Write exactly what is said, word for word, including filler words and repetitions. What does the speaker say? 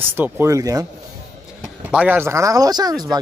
Stop qo'yilgan. Bagajni qanaqa qilib ochamiz?